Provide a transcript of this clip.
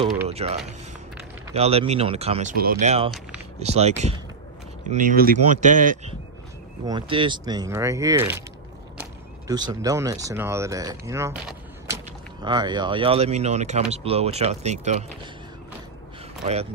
Four-wheel drive. You all let me know in the comments below. Now, it's like, you don't even really want that. You want this thing right here. Do some donuts and all of that, you know? All right, you all. You all let me know in the comments below what you all think, though. All you all.